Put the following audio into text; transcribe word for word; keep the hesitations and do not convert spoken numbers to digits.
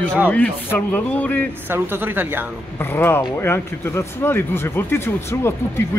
Io sono il salutatore. Salutatore italiano. Bravo, e anche internazionale, tu sei fortissimo. Un saluto a tutti quei